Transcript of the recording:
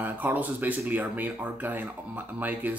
Carlos is basically our main art guy, and Mike is